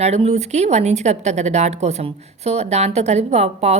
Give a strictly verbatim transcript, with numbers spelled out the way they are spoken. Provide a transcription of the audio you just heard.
నడుము లూజ్కి one inch కలుపుతాం కదా డాట్ కోసం. సో దాంతో కలిపి పావు.